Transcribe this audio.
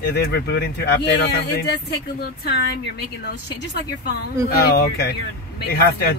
Is it rebooting to update or something? It does take a little time. You're making those changes, just like your phone. Oh, okay. It has to